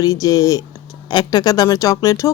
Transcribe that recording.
যে 1 টাকা দামের চকলেট হোক।